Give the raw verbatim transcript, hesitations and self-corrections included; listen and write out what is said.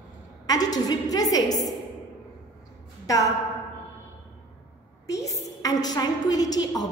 And it represents the peace and tranquility of.